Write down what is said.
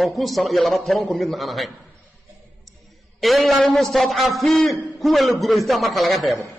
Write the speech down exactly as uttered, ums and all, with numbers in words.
Oon kun sano iyo laba toban kun midna aan ahayn. Ila almustadcafiin, kuwa la gumaystaa marka laga reebo.